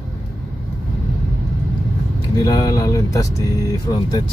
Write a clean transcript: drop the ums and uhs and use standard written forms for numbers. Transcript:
Inilah lalu lintas di frontage.